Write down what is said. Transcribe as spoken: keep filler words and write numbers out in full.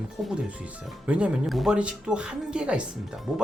호구될 수 있어요. 왜냐면요, 모발이식도 한계가 있습니다. 모발